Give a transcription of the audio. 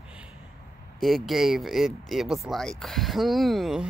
It was like,